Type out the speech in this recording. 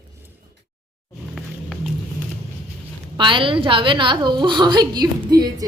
পায়েল যাবে না, তবুও আমায় গিফট দিয়েছে।